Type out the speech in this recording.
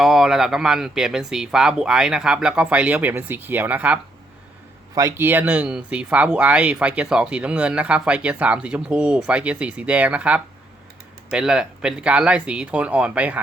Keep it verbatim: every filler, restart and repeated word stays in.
อระดับน้ำมันเปลี่ยนเป็นสีฟ้า blue ice นะครับ แล้วก็ไฟเลี้ยวเปลี่ยนเป็นสีเขียวนะครับ ไฟเกียร์หนึ่งสีฟ้า blue ice ไฟเกียร์สองสีน้ำเงินนะครับ ไฟเกียร์สามสีชมพู ไฟเกียร์สี่สีแดงนะครับ เป็นละเป็นการไล่สีโทนอ่อนไปหา